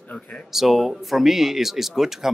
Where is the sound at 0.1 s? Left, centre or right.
Centre.